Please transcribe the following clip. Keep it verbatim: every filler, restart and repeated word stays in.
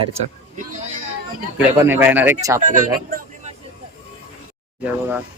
बाहेरचं. इकडे पण बॅनर एक छापलेला आहे. हे बघा.